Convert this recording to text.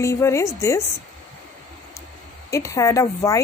Cleaver is this. It had a wide